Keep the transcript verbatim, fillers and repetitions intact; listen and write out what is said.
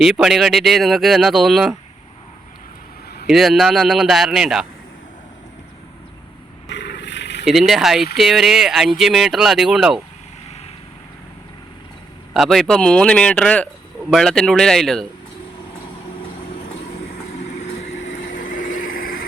ഈ പണി കണ്ടിട്ട് നിങ്ങൾക്ക് എന്നാ തോന്നുന്നു? ഇത് എന്നാന്ന് എന്തെങ്കിലും ധാരണയുണ്ടോ? ഇതിന്റെ ഹൈറ്റ് ഒരു അഞ്ച് മീറ്ററിലധികം ഉണ്ടാവും. അപ്പോൾ ഇപ്പോൾ മൂന്ന് മീറ്റർ വെള്ളത്തിന്റെ ഉള്ളിലായില്ലത്.